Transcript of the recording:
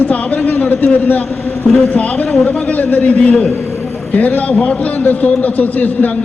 സ്ഥാപനങ്ങൾ നടത്തി വരുന്ന ഒരു സ്ഥാപന ഉടമകൾ എന്ന രീതിയിൽ കേരള hotel and restaurant അസോസിയേഷന്റെ.